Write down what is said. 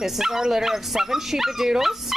This is our litter of 7 Sheepadoodles.